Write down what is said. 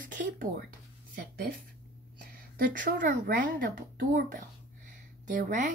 Skateboard, said Biff. The children rang the doorbell. They rang.